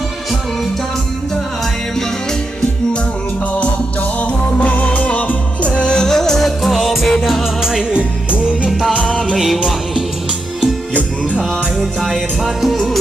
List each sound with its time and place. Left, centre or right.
4.2 s music: left; by 7.9 s centre
7.9 s music: right
8.9 s music: left
10.9 s music: left
11.8 s music: centre